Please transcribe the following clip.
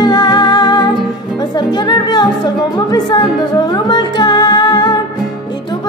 Me acerqué nervioso como pisando sobre un volcán. Y tu